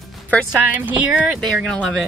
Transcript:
First time here, they are gonna love it.